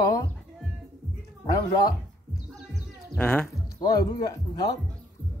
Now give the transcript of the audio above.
Aha.